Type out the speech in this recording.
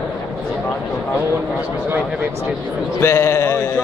Bad.